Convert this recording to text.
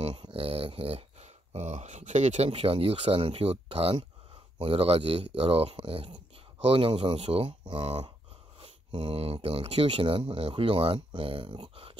세계 챔피언 이흑산을 비롯한 뭐 여러가지 허은영 선수 등을 키우시는 훌륭한.